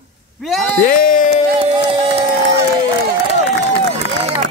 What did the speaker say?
Bien.